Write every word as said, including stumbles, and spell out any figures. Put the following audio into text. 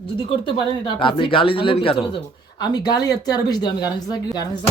যদি করতে পারেন এটা আপনার seat, আপনি গালি দিলেন কেন? আমি উঠে চলে যাবো। আমি গালি এর চেয়ে আরো বেশি দিই। আমি গার্মেন্টস চাকরি, গার্মেন্টস।